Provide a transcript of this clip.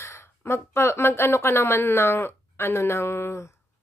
Mag-ano ka naman ng, ano, ng